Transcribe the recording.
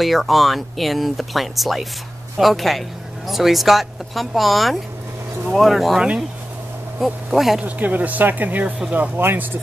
On in the plant's life. Okay, so he's got the pump on. So the water's running. Oh, go ahead. Just give it a second here for the lines to